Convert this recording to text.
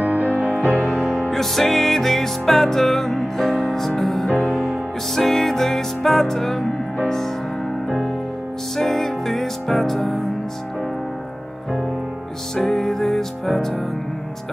You see these patterns, you see these patterns, you see these patterns, you see these patterns.